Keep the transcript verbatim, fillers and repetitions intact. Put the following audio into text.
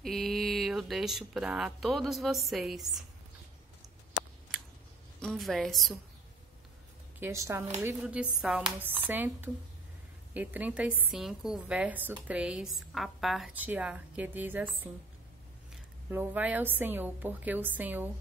E eu deixo para todos vocês um verso que está no livro de Salmos cento e trinta e cinco, verso três, a parte A, que diz assim: Louvai ao Senhor, porque o Senhor